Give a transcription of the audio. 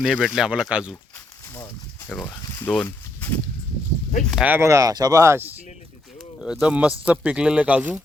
हे भेटले आम्हाला काजू. हे बघा दोन. हा बघा, शाबाश, एकदम मस्त पिकलेले काजू.